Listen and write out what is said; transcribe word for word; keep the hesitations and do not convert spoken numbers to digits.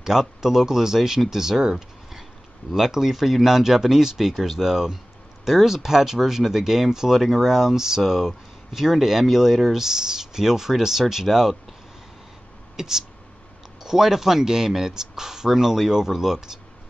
got the localization it deserved. Luckily for you non-Japanese speakers, though, there is a patch version of the game floating around, so if you're into emulators, feel free to search it out. It's quite a fun game, and it's criminally overlooked.